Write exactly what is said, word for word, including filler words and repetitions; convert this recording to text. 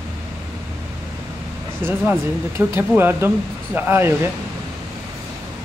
Sira mansi, the kepu adom ayo ke.